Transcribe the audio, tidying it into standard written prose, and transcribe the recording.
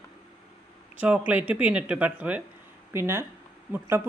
Chocolate peanut butter, പിന്നെ മുട്ട.